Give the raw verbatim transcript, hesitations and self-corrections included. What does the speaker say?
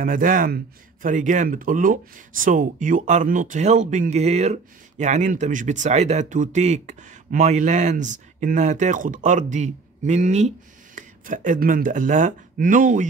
مدام فريجان بتقول له so you are not helping her، يعني انت مش بتساعدها to take my lands، انها تاخد أرضي مني. فادموند قال لها no.